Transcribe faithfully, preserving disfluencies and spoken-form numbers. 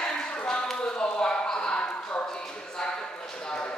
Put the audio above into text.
To run really low on, on protein because I couldn't live without it.